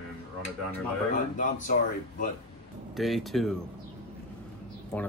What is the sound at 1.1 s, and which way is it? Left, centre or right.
Speech, left.